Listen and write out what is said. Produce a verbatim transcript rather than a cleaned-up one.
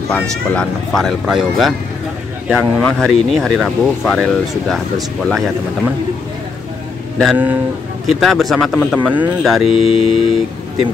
Depan sekolahan Farel Prayoga yang memang hari ini hari Rabu Farel sudah bersekolah ya teman-teman. Dan kita bersama teman-teman dari tim.